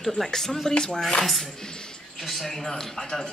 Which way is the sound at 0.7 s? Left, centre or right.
Left.